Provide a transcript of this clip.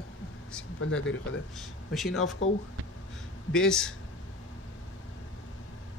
Simple دا طریقه ده. ماشین off کوو، base.